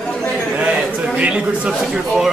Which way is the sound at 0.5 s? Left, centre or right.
Right.